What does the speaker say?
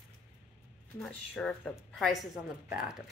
I'm not sure if the price is on the back of